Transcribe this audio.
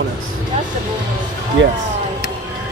That's the bonus. Yes.